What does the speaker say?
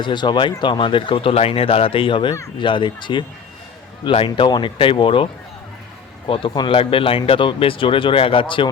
আছে সবাই, তো আমাদেরকেও তো লাইনে দাঁড়াতেই হবে। যা দেখছি লাইনটাও অনেকটাই বড়, কতক্ষণ লাগবে? লাইনটা তো বেশ জোরে জোরে আগাচ্ছে।